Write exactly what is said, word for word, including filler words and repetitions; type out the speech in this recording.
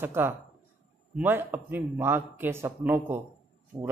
सका। मैं अपनी माँ के सपनों को पूरा।